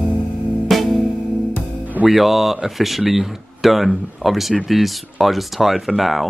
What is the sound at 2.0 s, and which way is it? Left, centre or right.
Speech, centre.